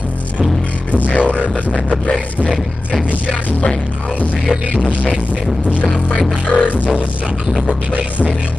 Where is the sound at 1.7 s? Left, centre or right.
Left.